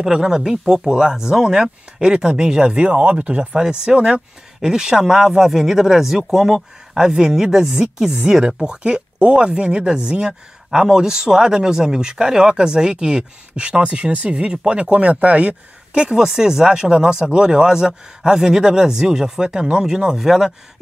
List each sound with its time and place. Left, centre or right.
0.0 s speech: centre
2.9 s speech: right
3.5 s speech: centre